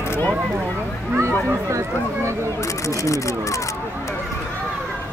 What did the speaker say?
Niyetimiz tertemiz ne gördük. İşimi diyor.